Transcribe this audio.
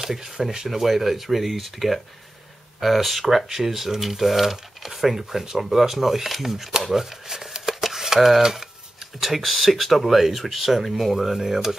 Is finished in a way that it's really easy to get scratches and fingerprints on, but that's not a huge bother. It takes 6 AA's, which is certainly more than any other